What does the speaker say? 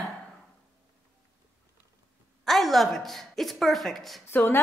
I love it. It's perfect. So now